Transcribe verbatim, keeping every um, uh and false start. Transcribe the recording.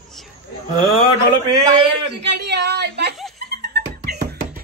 हो Dolo pen. गाडी आहे.